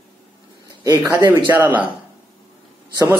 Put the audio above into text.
एखाद्या विचाराला समज.